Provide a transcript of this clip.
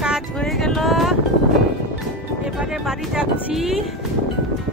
কাজ হয়ে গেল, এবারে বাড়ি যাচ্ছি।